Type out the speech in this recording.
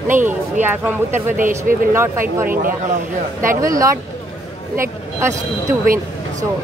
नहीं, we are from Uttar Pradesh, we will not fight for India, that will not let us to win. So.